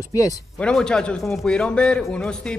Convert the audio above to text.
Pies. Bueno muchachos, como pudieron ver, unos tips.